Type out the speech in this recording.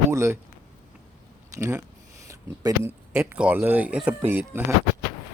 พูดเลย นะฮะ เป็น S ก่อนเลย S Speed นะฮะ